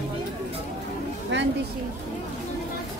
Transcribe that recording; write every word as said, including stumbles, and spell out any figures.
Candy City.